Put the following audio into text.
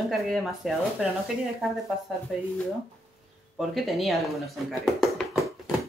Encargué demasiado, pero no quería dejar de pasar pedido porque tenía algunos encargues.